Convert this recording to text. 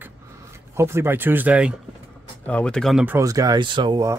Hopefully by Tuesday with the Gundam Pros guys. So